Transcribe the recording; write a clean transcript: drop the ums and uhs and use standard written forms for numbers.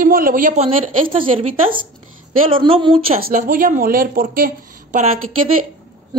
Le voy a poner estas hierbitas de olor, no muchas, las voy a moler, ¿por qué? Para que quede